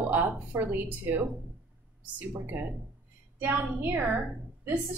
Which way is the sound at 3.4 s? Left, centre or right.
Right.